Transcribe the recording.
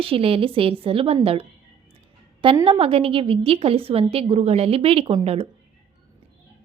ಶಿಲೆಯಲ್ಲಿ ಸೇರಿಸಲು ಬಂದಳು. ತನ್ನ ಮಗನಿಗೆ ವಿದ್ಯೆ ಕಲಿಸುವಂತೆ ಗುರುಗಳಲ್ಲಿ ಬೇಡಿಕೊಂಡಳು.